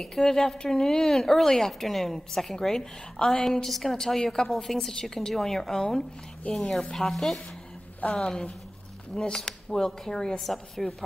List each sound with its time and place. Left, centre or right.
0.0 s a woman's voice: centre
8.0 s a woman's voice: left
9.1 s a woman's voice: centre